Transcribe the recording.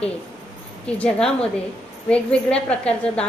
की जगामध्ये वेगवेगळ्या प्रकारचं दान.